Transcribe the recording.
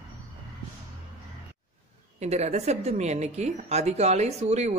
இந்த ரதசப்தமி அன்னைக்கு அதிகாலை சூரிய